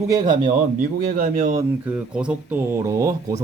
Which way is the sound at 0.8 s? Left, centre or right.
Right.